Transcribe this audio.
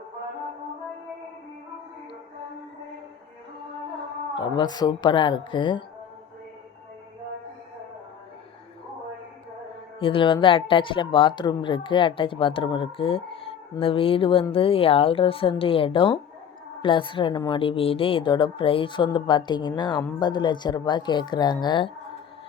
ரொம்ப சூப்பராக இருக்குது. இதில் வந்து அட்டாச்சில் பாத்ரூம் இருக்குது, அட்டாச் பாத்ரூம் இருக்குது. இந்த வீடு வந்து 7.5 சென்ட் இடம் ப்ளஸ் 2 மாடி வீடு. இதோட ப்ரைஸ் வந்து பார்த்திங்கன்னா 50 லட்ச ரூபாய் கேட்குறாங்க.